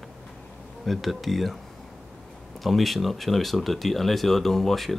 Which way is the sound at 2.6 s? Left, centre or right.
Centre.